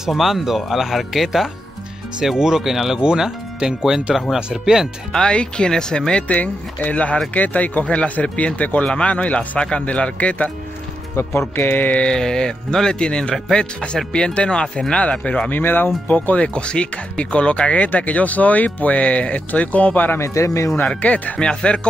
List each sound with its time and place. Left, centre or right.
0.0 s speech: centre
5.1 s speech: centre
11.1 s speech: left
12.1 s speech: centre
15.5 s speech: left
16.1 s speech: left
20.2 s speech: left
20.8 s speech: left